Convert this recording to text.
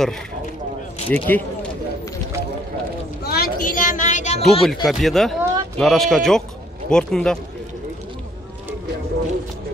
2. Дубль кабина, нарашка жок бортунда.